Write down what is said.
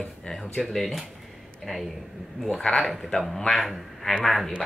Đấy, hôm trước lên đấy. Cái này mua khá đắt đấy, phải tầm man, 2 man gì.